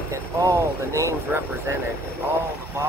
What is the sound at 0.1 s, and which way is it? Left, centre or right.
Speech, right.